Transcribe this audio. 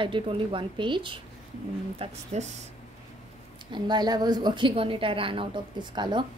I did only one page. That's this. And while I was working on it, I ran out of this color.